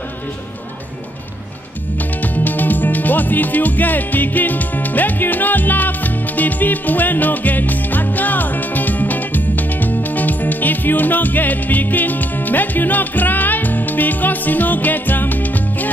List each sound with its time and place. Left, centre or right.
2.2 s music: left